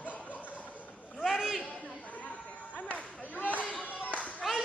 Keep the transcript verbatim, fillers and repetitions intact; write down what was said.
You ready? I'm ready. Are you ready? Are